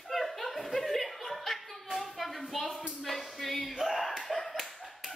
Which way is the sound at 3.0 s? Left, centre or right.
Centre.